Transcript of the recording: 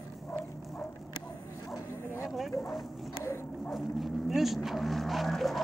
Yunus.